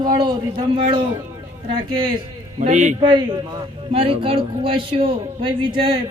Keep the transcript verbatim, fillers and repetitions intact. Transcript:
વાળો, રિધમ વાળો રાકેશ, લલિતભાઈ, મારી કળ કુવાસીઓ, ભાઈ વિજય.